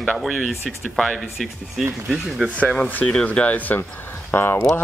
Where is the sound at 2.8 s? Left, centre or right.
Left.